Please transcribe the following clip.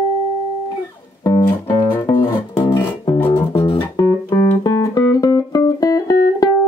(no speech)